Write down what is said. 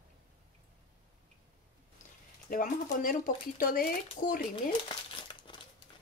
Le vamos a poner un poquito de curry, miren.